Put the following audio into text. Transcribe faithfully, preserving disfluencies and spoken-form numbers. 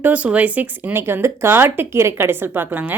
To சுவை six. இன்றைக்கி வந்து காட்டுக்கீரை கடைசல் பார்க்கலாங்க.